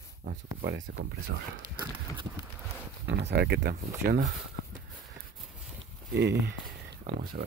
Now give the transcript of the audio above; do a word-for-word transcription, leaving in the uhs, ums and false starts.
Vamos a ocupar este compresor. Vamos a ver qué tal funciona. Y vamos a ver.